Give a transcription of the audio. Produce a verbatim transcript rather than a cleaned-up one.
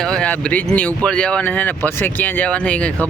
હવે આ બ્રિજની ઉપર જવાના છે ને પછી ક્યાં જવાના એ કંઈ ખબર.